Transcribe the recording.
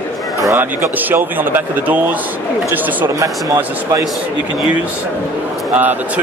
Right. You've got the shelving on the back of the doors, just to sort of maximise the space you can use. The two